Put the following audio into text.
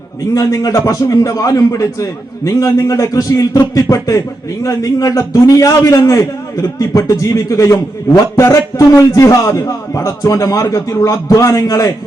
നിങ്ങൾ നിങ്ങളുടെ പശുവിന്റെ വാലും പിടിച്ച്, നിങ്ങൾ നിങ്ങളുടെ കൃഷിയിൽ തൃപ്തിപ്പെട്ട്, നിങ്ങൾ നിങ്ങളുടെ ദുനിയാവിലങ്ങ് തൃപ്തിപ്പെട്ട് ജീവിക്കുകയും വതറക്തുമുൽ ജിഹാദ്, പടച്ചോന്റെ മാർഗത്തിലുള്ള അധ്വാനങ്ങളെ